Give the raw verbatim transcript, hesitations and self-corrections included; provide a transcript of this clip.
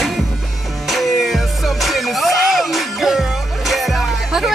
There's something inside me, girl, that I How come